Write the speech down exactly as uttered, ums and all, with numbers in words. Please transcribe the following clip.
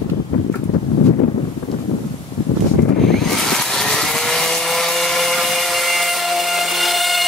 (no speech)